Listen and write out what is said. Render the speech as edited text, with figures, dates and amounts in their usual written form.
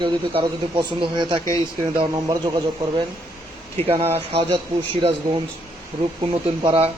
কারো যদি পছন্দ হয়ে থাকে স্ক্রিনে দেওয়া নম্বরে যোগাযোগ করবেন। ঠিকানা শাহজাদপুর, সিরাজগঞ্জ, রূপপুর নতুনপাড়া।